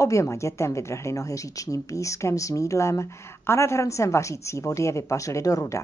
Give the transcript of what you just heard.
Oběma dětem vydrhli nohy říčním pískem s mýdlem a nad hrncem vařící vody je vypařili do ruda.